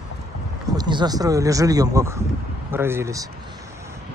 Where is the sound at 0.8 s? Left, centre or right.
Centre.